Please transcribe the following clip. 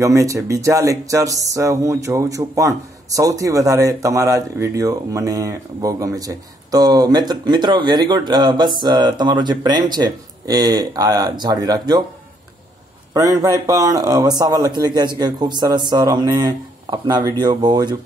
ગમે છે. બીજા લેક્ચર્સ હું જોઉં છું, પણ સૌથી વધારે તમારા જ વિડીયો મને બહુ ગમે છે. તો મિત્રો, વેરી ગુડ. બસ તમારો જે પ્રેમ છે એ આ જાળવી રાખજો. પ્રવીણભાઈ પણ વસાવા લખી લખ્યા છે કે ખૂબ સરસ સર, અમને આપના વિડીયો બહુ જ.